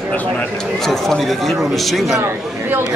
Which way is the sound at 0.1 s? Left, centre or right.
Left.